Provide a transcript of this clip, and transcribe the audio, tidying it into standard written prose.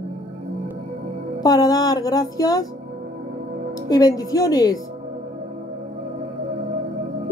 Para dar gracias y bendiciones.